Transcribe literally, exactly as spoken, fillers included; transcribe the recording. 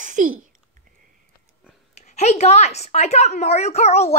C. Hey guys, I got Mario Kart eleven.